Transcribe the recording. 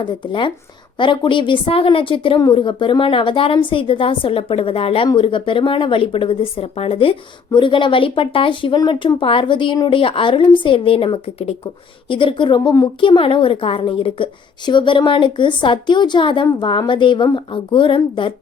மாதத்துல வரக்கூடிய விசாக நட்சத்திரம் முருகப்பெருமான் அவதாரம் செய்ததா சொல்லப்படுவதால முருகப்பெருமானை வழிபடுவது சிறப்பானது. முருகனை வழிபட்டா சிவன் மற்றும் பார்வதியினுடைய அருளும் சேர்ந்தே நமக்கு கிடைக்கும். இதற்கு ரொம்ப முக்கியமான ஒரு காரணம் இருக்கு. சிவபெருமானுக்கு சத்யோஜாதம், வாமதேவம், அகோரம்,